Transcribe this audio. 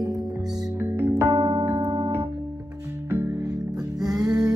But